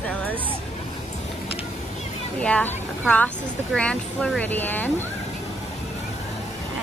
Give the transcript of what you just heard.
Villas. Yeah, across is the Grand Floridian.